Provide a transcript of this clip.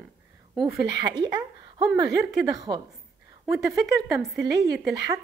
وفي الحقيقة هم غير كده خالص. وانت فاكر تمثيلية الحادثة؟